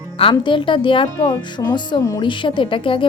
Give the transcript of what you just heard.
আম তেলটা দেওয়ার পর সমস্ত মুড়ির সাথে এটাকে আগে